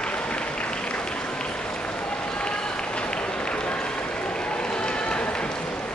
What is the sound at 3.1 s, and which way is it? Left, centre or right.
Applause, left.